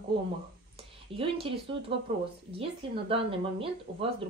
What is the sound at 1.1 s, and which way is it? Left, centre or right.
Speech, centre.